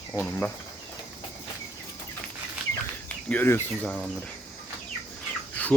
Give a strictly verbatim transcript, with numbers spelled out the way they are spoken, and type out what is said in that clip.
Onun da. Görüyorsunuz hayvanları. Şu